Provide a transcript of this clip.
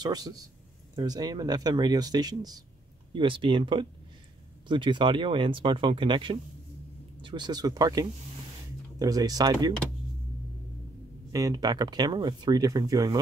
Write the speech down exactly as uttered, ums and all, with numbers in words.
Sources. There's A M and F M radio stations, U S B input, Bluetooth audio, and smartphone connection. To assist with parking, there's a side view and backup camera with three different viewing modes.